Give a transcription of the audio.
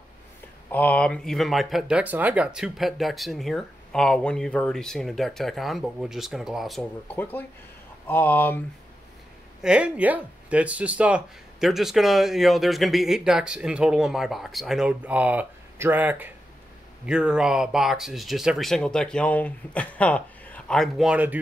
Even my pet decks, and I've got two pet decks in here. One you've already seen a deck tech on, but we're just going to gloss over it quickly. And yeah, that's just, they're just going to, you know, there's going to be 8 decks in total in my box. I know, Drac, your box is just every single deck you own. I want to do